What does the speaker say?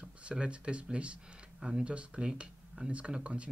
Select this place and just click, and it's going to continue.